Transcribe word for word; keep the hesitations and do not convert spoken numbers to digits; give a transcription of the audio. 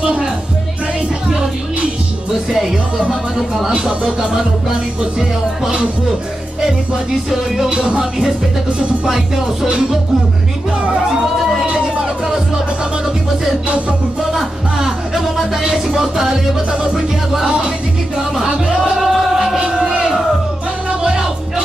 Porra, pra mim isso aqui é o lixo. Você é Yogohan, mano, cala sua boca, mano, pra mim você é um pau no cu. Ele pode ser o Yogohan, me respeita que eu sou seu pai, então eu sou o Goku. Então, se você não entende, mano, cala sua boca, mano, que você não só por fama. Ah, eu vou matar esse bosta, levanta a mão porque agora ah. De que dama. Agora todo mundo vai entender. Mano, na moral, eu